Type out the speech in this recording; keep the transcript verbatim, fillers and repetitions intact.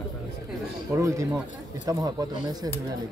Por último, estamos a cuatro meses de una elección.